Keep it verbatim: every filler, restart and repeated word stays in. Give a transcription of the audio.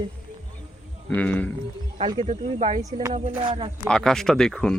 হুম। কালকে তো তুমি বাড়ি ছিলে না বলে আর রাত্রে আকাশটা দেখুন।